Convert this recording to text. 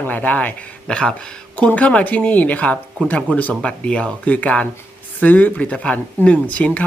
รายได้นะครับ คุณเข้ามาที่นี่นะครับ คุณทำคุณสมบัติเดียว คือการซื้อผลิตภัณฑ์ 1 ชิ้นเท่า